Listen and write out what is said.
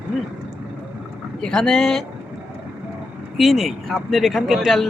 এখানে কি নেই আপনার এখানকার তেল।